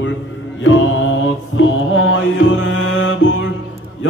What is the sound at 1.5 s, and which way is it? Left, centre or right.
Music, left.